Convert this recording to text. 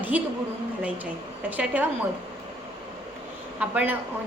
बुडवून घालायचे आहेत. लक्षात ठेवा, मध. आपण.